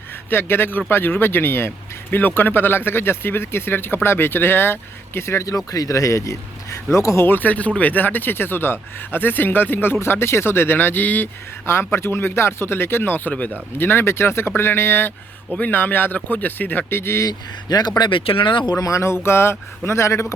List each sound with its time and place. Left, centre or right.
0.3 s speech: left
7.3 s speech: left
17.2 s speech: left
18.8 s speech: left